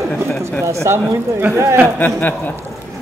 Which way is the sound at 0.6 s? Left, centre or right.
Right.